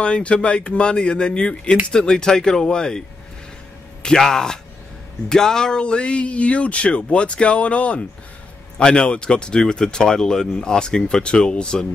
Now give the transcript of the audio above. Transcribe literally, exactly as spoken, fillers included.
Trying to make money and then you instantly take it away. Gah! Garly YouTube, what's going on? I know it's got to do with the title and asking for tools and